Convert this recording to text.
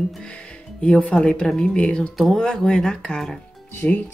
E eu falei pra mim mesma, toma vergonha na cara. Gente.